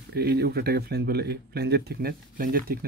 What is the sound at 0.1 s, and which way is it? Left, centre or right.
Speech, right.